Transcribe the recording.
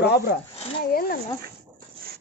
ఏందన్నా?